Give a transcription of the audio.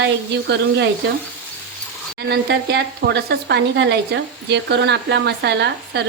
एकजीव करून घ्यायचं. त्यानंतर त्यात थोडंसंच पाणी घालायचं, जे करून आपला मसाला सर्व.